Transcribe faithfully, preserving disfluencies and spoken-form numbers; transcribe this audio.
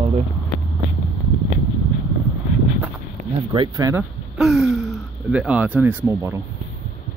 They have grape Fanta. Oh, it's only a small bottle.